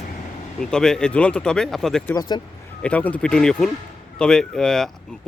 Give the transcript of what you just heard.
তবে এই ঝুলন্ত টবে আপনারা দেখতে পাচ্ছেন, এটাও কিন্তু পিটুনিয়া ফুল। তবে।